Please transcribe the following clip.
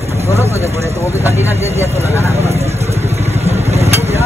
Solo तो बोले तो वो भी कंटेनर दे दिया तो लगाना।